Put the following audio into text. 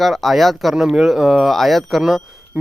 आयात करणं.